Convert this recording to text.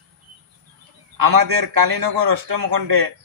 আমাদের কালীনগর অষ্টম খণ্ডে।